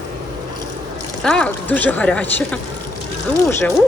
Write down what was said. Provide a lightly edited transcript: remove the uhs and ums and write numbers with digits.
Так, дуже гаряче. Дуже.